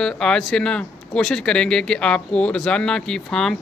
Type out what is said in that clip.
आज से ना कोशिश करेंगे कि आपको रोज़ाना की फार्म।